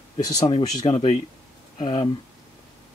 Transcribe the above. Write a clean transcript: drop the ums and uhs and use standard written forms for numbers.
This is something which is going to be